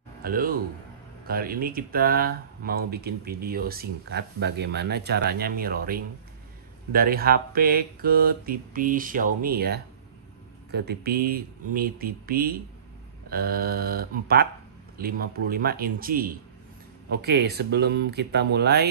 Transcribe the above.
Halo, kali ini kita mau bikin video singkat bagaimana caranya mirroring dari HP ke TV Xiaomi ya, ke TV Mi TV 4 55 inci. Oke, sebelum kita mulai,